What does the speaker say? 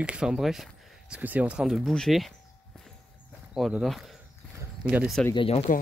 Enfin bref, parce que c'est en train de bouger. Oh là là. Regardez ça les gars, il y a encore